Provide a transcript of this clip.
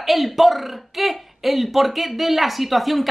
El porqué de la situación que